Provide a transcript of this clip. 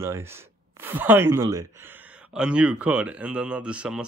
Nice. Finally! A new card and another Zamasu.